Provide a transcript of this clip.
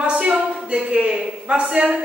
De que va a ser